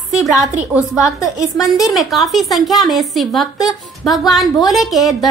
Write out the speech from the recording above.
शिवरात्रि। उस वक्त इस मंदिर में काफी संख्या में शिव भक्त भगवान भोले के